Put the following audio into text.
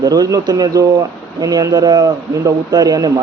દરરોજનું તમે જો એની અંદર વિન્ડો ઉતારી અને.